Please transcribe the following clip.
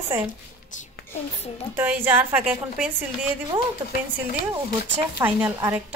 তো এই যে আরফাকে এখন পেন্সিল দিয়ে দিব, তো পেন্সিল দিয়ে ও হচ্ছে ফাইনাল আরেকটা।